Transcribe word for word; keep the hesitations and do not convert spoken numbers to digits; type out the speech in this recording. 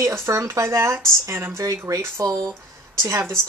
Affirmed by that, and I'm very grateful to have this.